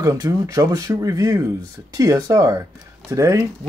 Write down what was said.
Welcome to Troubleshoot Reviews, TSR. Today,